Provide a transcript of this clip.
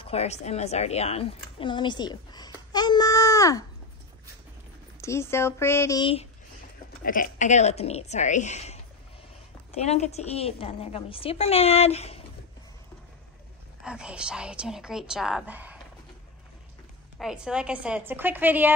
Of course, Emma's already on. Emma, let me see you. Emma! She's so pretty. Okay, I gotta let them eat, sorry. If they don't get to eat, then they're gonna be super mad. Okay, Shy, you're doing a great job. All right, so like I said, it's a quick video.